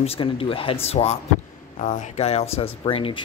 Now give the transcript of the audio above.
I'm just going to do a head swap. Guy also has a brand new